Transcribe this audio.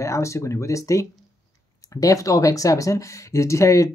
आवश्यक हुने भयो। त्यस्तै depth of excavation is decided।